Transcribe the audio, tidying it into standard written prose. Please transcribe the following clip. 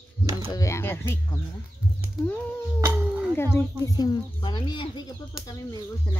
No, pues vean. Qué rico, mira. Qué riquísimo. Para mí es rico, porque a mí me gusta la